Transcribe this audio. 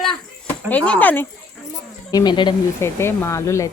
ఏం చేద్దాన్ని? మేము వెళ్ళడం చూసి అయితే మా అల్లుళ్ళు.